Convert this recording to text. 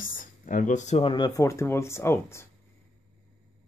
And got 240 volts out.